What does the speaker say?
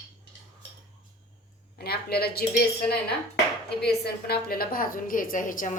आणि आपल्याला जी बेसन आहे ना, ती बेसन पण आपल्याला भाजून घ्यायचं आहे ह्याच्यामध्ये.